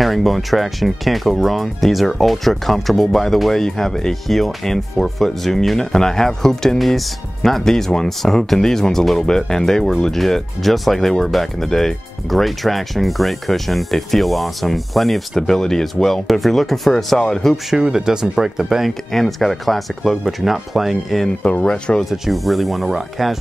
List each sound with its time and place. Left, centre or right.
0.0 s speech: centre
17.6 s speech: centre
18.9 s speech: centre
21.4 s speech: left
21.6 s speech: centre
22.1 s speech: centre